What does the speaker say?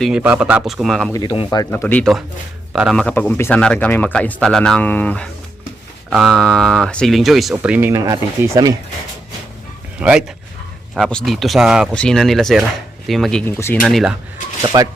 Ito yung ipapatapos ko, mga kamukil, itong part na to dito para makapag-umpisa na rin kami magka-installa ng ceiling joist o framing ng ating kisame. Alright. Tapos dito sa kusina nila, sir, ito yung magiging kusina nila. Sa part